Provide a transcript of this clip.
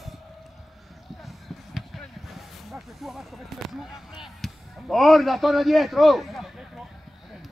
Torna, torna dietro!